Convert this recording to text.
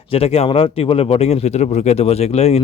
যেটাকে আমরা টিউবওয়েলের বোর্ডিংয়ের ভিতরে ঢুকে দেবো, যেগুলো।